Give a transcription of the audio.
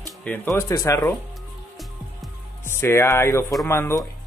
Bien, todo este sarro se ha ido formando.